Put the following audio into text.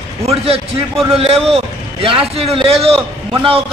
ఊడ్చే చీపుర్లు లేవు, యాసిడ్ లేదు. మొన్న ఒక